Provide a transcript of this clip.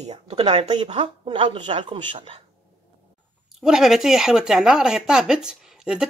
دوك أنا غادي نطيبها ونعاود نرجع لكم ان شاء الله. Voilà حباباتي، الحلوة تاعنا راهي طابت. درت.